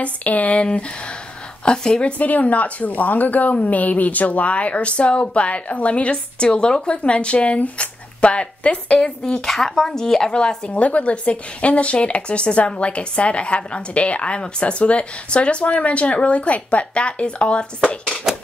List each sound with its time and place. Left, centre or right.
0.0 s a woman's voice: left
1.6 s a woman's voice: left
2.1 s a woman's voice: left
9.5 s speech: centre
10.7 s a woman's voice: left